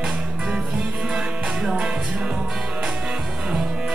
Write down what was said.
De vivre lentement.